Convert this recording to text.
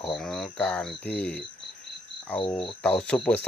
ของการที่ เอาเตาซุปเปอร์